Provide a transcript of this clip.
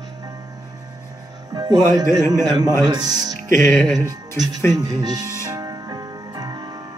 Why then am I scared to finish?